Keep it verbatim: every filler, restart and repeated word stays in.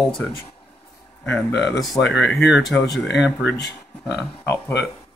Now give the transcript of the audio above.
Voltage. And uh, this light right here tells you the amperage uh, output.